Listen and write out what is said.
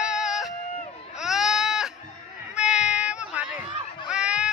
แม่มึงบาดนี่ แม่